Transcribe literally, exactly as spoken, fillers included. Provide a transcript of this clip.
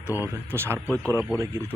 হবে। তো সার প্রয়োগ করার পরে কিন্তু।